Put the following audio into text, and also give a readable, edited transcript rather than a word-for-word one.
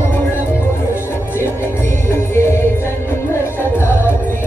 पुरुष जिनकी ये जन्म शताब्दी।